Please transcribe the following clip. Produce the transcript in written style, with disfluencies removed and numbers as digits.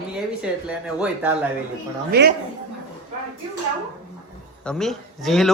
Mummy આવી છે એટલે એને હોય તાલ આવેલી, પણ અમે ઝીલ.